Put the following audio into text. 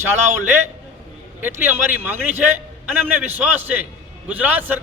શાળાઓ લે એટલી અમારી માંગણી છે અને અમને વિશ્વાસ છે ગુજરાત સરકાર.